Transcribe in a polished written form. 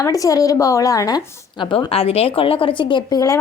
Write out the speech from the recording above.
നമ്മുടെ ചെറിയൊരു ബൗളാണ്. അപ്പം അതിലേക്കുള്ള കുറച്ച് ഗപ്പികളെ.